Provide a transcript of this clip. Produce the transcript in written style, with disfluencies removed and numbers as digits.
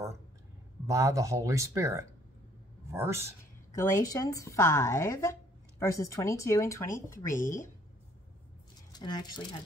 By the Holy Spirit. Verse? Galatians 5, verses 22 and 23. And I actually had